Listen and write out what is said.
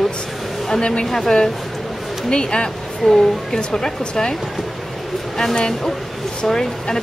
And then we have a neat app for Guinness World Records Day, and then, oh, sorry, and a